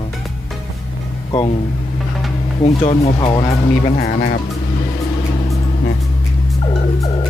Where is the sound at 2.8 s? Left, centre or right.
Left.